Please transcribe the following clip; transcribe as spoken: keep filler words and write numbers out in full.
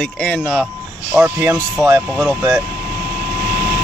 And uh, R P Ms fly up a little bit.